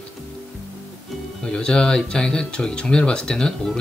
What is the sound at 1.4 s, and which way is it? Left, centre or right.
Speech, centre.